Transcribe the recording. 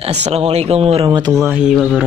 Assalamualaikum warahmatullahi wabarakatuh.